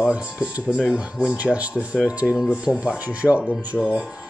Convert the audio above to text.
I picked up a new Winchester 1300 pump action shotgun, so